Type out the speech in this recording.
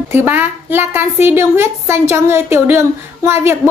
Thứ ba là canxi đường huyết dành cho người tiểu đường. Ngoài việc bổ